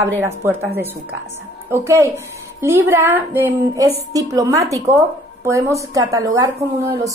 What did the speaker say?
Abre las puertas de su casa. Ok, Libra es diplomático, podemos catalogar como uno de los